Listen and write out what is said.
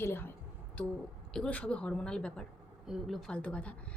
ছেলে হয়। তো এগুলো সবই হরমোনাল ব্যাপার, এগুলো ফালতু কথা।